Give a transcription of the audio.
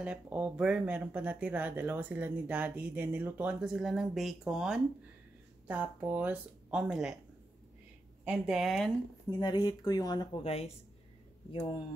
Leftover, meron pa natira. Dalawa sila ni Daddy. Then, nilutuan ko sila ng bacon. Tapos, omelette. And then, gina-reheat ko yung ano ko, guys. Yung